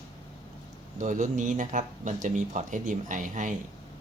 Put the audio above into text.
โดยรุ่นนี้นะครับ มันจะมีพอร์ต HDMI ให้